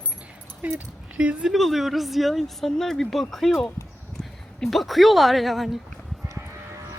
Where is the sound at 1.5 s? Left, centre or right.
Centre.